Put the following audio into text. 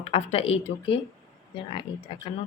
After 8, okay? Then I eat. I cannot.